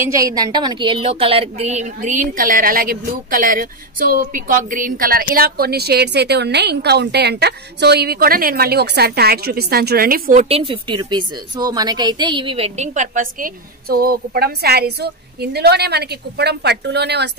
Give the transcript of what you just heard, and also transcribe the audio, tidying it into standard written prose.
Change అయ్యిందంట మనకి. Yellow colour, green colour, అలాగే blue colour, so peacock green colour, ఇలా కొన్ని షేడ్స్ అయితే ఉన్నాయి, ఇంకా ఉంటాయంట. సో ఇవి కూడా నేను మళ్ళీ ఒకసారి ట్యాగ్ చూపిస్తాను చూడండి. 1450 రూపీస్. సో మనకైతే ఇవి వెడ్డింగ్ పర్పస్ కి. సో కుప్పడం శారీస్, ఇందులోనే మనకి కుప్పడం పట్టులోనే వస్తాయి.